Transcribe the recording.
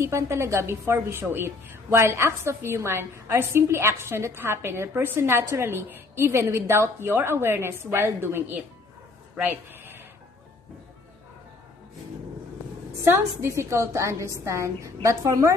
Talaga before we show it. While acts of human are simply action that happen in a person naturally, even without your awareness while doing it. Right? Sounds difficult to understand, but for more